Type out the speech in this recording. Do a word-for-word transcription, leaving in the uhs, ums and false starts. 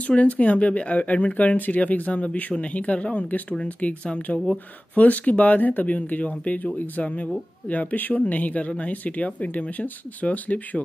Students के यहाँ पे अभी admit card and city of exam अभी शो नहीं कर रहा, उनके स्टूडेंट्स के एग्जाम जो वो फर्स्ट के बाद है तभी उनके जो वहाँ पे जो एग्जाम है वो यहाँ पे शो नहीं कर रहा, ना ही city of intimation slip show.